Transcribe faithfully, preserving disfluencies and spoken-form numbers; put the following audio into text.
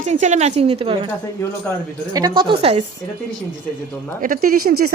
Matching চাইলে matching নিতে পারবেন। এটা আছে ইয়েলো কালার ভিতরে। এটা কত size? এটা তিরিশ ইঞ্চি সাইজের দোলনা। এটা তিরিশ ইঞ্চি।